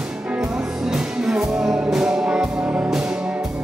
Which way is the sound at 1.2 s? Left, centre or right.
Centre.